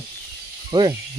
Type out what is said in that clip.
Hoi.